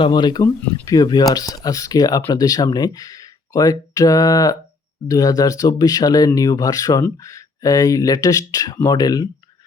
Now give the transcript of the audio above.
আসসালামু আলাইকুম প্রিয় ভিউয়ার্স, আজকে আপনাদের সামনে কয়েকটা 2024 সালের নিউ ভার্সন এই লেটেস্ট মডেল।